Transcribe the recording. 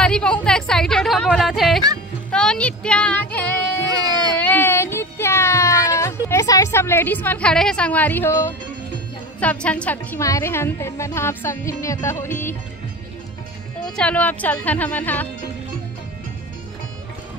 अरे बहुत एक्साइटेड हो बोला थे। तो नित्या आ गए, नित्या। ए साइड सब लेडीज मन खड़े हैं संगवारी हो, सब झन छठी मारे हन तेन मन आप समझ में आता होही। तो चलो अब चलथन हमन। हाँ।